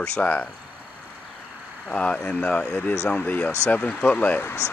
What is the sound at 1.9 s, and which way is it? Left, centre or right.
Speech, left.